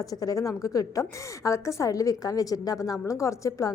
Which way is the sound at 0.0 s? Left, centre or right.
Left.